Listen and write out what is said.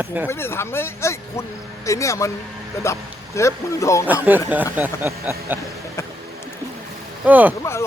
ผมไม่ได้ทำให้เอ้ยคุณไอเนี่ยมันระดับเชฟมือทองทำเลย เออ แล้วมันอ